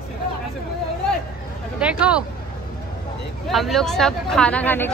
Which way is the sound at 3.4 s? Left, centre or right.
Centre.